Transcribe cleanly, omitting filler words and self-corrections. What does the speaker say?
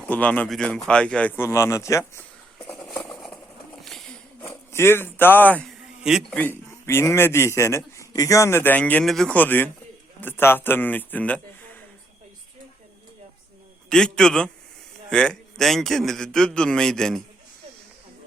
Kullanabiliyorum kaykay kullanırken. Siz daha hiç bilmediyseniz ilk önce dengenizi koruyun tahtanın üstünde. Dik durun ve dengenizi durdurmayı deneyin.